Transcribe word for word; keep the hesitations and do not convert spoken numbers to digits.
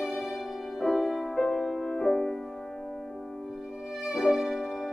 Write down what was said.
(no speech)